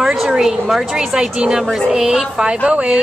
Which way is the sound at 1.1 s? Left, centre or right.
Right.